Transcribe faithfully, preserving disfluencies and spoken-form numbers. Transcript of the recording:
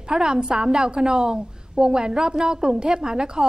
พระรามสามดาวคะนอง วงแหวนรอบนอกกรุงเทพมหานคร